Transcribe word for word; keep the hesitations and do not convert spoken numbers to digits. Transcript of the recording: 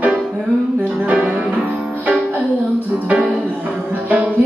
Room at night, I long to dwell.